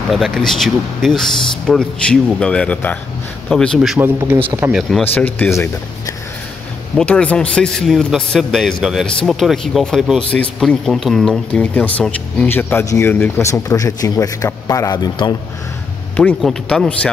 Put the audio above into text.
Pra dar aquele estilo esportivo, galera, tá? Talvez eu mexa mais um pouquinho no escapamento, não é certeza ainda. Motorzão 6 cilindros da C10, galera. Esse motor aqui, igual eu falei pra vocês, por enquanto não tenho intenção de injetar dinheiro nele, que vai ser um projetinho que vai ficar parado. Então, por enquanto tá anunciado.